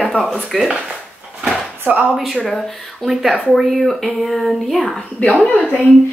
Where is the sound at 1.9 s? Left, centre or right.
Right.